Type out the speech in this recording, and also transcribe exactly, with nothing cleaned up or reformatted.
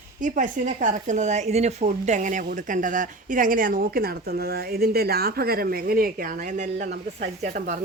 ഈ പശുവിനെ കറക്കുന്നത്, ഇതിന് ഫുഡ് എങ്ങനെയാണ് കൊടുക്കേണ്ടത്, ഇതെങ്ങനെയാണ് നോക്കി നടത്തുന്നത്, ഇതിന്റെ ലാഭകരം എങ്ങനെയൊക്കെയാണ് എന്നെല്ലാം നമുക്ക് സജിച്ചേട്ടൻ പറഞ്ഞു.